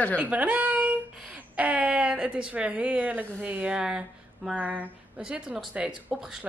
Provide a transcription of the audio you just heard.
Ik ben René en het is weer heerlijk weer, maar we zitten nog steeds opgesloten.